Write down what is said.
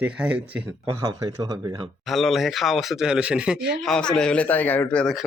খাই উঠিছিল। খাব এইটো অবিৰাম ভাল ল'লে, সেই খোৱা বস্তুটোহে লৈছে নি? খোৱা বস্তু লৈ পেলাই তাই গাড়ীটো।